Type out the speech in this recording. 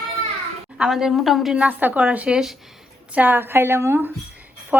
আমাদের মোটামুটি নাস্তা করা শেষ, চা খাইলামও।